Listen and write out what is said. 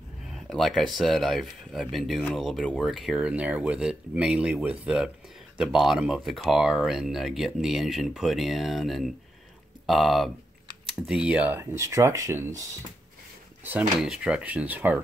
Like I said, I've been doing a little bit of work here and there with it, mainly with the bottom of the car and getting the engine put in, and the instructions, assembly instructions are